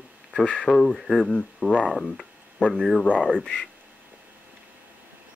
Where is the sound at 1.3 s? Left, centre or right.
Centre.